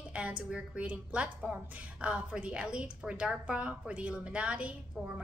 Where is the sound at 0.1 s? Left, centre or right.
Centre.